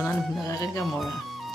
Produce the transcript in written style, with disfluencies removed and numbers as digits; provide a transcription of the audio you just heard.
Nukna kangka mora.